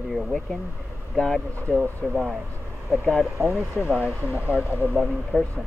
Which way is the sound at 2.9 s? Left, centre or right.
Centre.